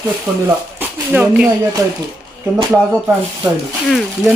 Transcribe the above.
చేసుకోండి ఇలా. ఇవన్నీ అయ్యే టైపు. కింద palazzo pant style. ఇవన్నీ.